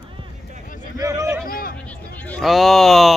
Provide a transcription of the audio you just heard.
Oh.